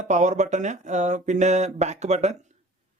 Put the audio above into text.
Power button, പിന്നെ back button.